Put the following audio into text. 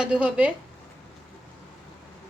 হবে।